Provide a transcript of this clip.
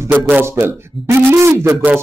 The gospel. Believe the gospel.